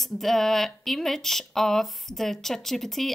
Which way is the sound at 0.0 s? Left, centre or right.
Centre.